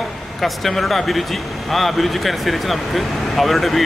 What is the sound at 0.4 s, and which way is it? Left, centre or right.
Speech, centre.